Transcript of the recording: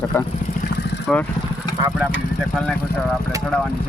બરાબર, આપણે આપણી રીતે ખોલી નાખ્યું છે. હવે આપણે ચડાવવાની છે.